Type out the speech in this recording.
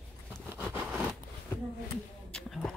Voilà.